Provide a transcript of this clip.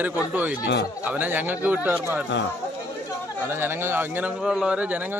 കൊണ്ടുപോയില്ലേ, അവനെ ഞങ്ങൾക്ക് വിട്ടു തരണമായിരുന്നു. അവനെ ജനങ്ങൾ ഇങ്ങനെയുള്ളവരെ ജനങ്ങൾ.